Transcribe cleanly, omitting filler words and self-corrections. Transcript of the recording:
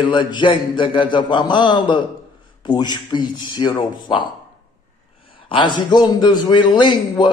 Chella gente ca te fa male, p' 'o sfizio d' 'o ffà. 'A siconda so' 'e llengue.